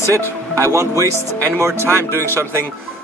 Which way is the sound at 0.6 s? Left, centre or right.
Right.